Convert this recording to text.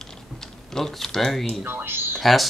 Looks very Nice.